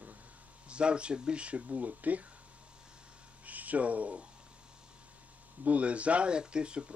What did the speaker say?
Завше більше було тих, що були за, як тих, що проти.